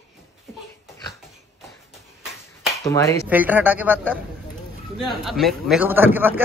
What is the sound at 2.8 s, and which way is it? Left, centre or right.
Speech, centre.